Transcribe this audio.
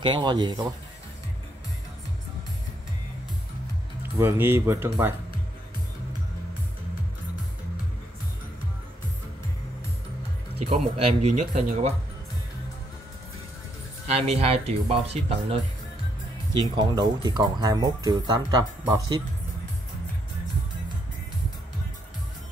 Kén lo gì các bác. Vừa nghi vừa trưng bày. Chỉ có một em duy nhất thôi nha các bác. 22 triệu bao ship tận nơi. Chuyển khoản đủ thì còn 21 triệu 800 bao ship.